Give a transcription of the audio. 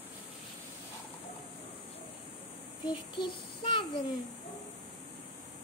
57.